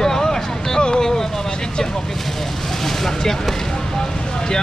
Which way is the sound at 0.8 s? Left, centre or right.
Left.